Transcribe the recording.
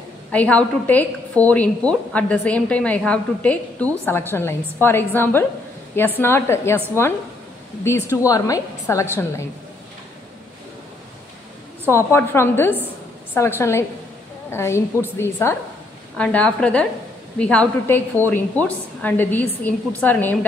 I have to take 4 input. At the same time I have to take 2 selection lines. For example, S0, S1, these two are my selection line. So apart from this selection line inputs these are, and after that we have to take 4 inputs, and these inputs are named.